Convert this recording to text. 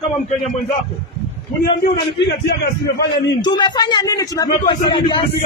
Kama Mkenya mwenzako, uniambie unanipiga tear gas, nimefanya nini? Tumefanya nini? Tumepigwa tear gas.